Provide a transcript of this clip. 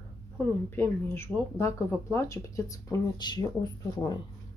Punem pe mijloc. Dacă vă place, puteți pune și usturoi.